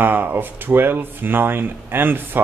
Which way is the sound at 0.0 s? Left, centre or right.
Right.